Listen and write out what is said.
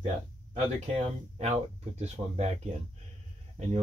That other cam out, put this one back in. And you'll